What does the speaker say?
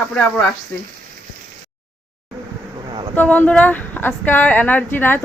তারপরে আবার আসছি। তো বন্ধুরা আজকে আর এনার্জি নাই।